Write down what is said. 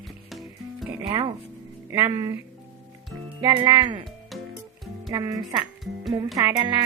เสร็จแล้ว นำ ด้านล่าง นำ มุมซ้ายด้านล่าง